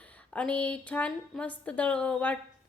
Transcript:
आणि छान मस्त वाट.